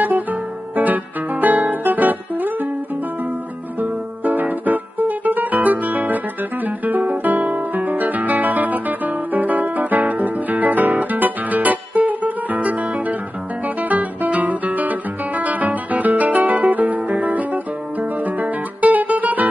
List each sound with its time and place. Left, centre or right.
0.0 s guitar: right
3.8 s music: right
13.7 s guitar: right
18.2 s music: right